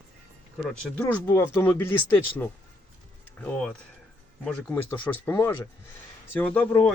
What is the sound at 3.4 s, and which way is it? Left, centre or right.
A man's voice, centre.